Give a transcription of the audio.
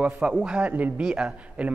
وفقوها للبيئة اللي.